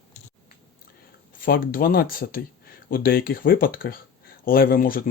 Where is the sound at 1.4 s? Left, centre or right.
Left.